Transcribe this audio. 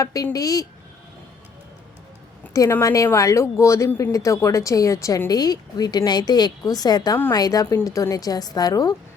పిండి తినమనే వాళ్ళు గోధుమ పిండితో కూడా చేయొచ్చండి. వీటిని అయితే ఎక్కువ శాతం మైదా పిండితోనే చేస్తారు.